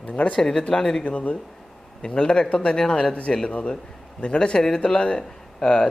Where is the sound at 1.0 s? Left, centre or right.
Left.